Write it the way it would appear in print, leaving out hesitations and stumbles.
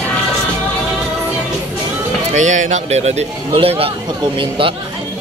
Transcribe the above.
Kayaknya enak deh tadi. Boleh nggak aku minta?